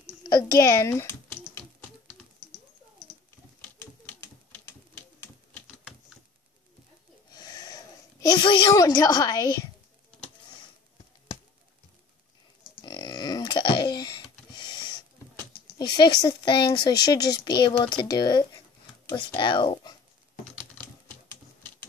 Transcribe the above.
Again. If we don't die. Okay. We fixed the thing, so we should just be able to do it without.